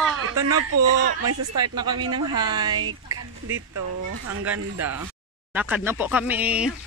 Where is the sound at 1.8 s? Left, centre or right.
Centre.